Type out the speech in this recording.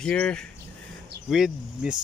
Here with Miss.